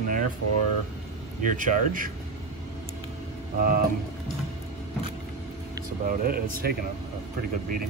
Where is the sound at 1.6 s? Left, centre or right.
Right.